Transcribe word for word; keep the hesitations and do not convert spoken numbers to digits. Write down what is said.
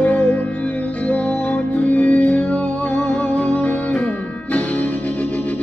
Roses on.